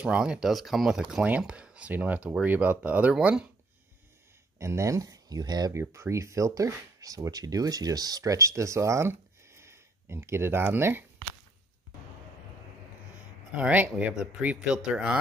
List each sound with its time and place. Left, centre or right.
0.0 s speech: centre
0.5 s speech: centre
4.6 s speech: right
5.7 s speech: right
13.6 s speech: centre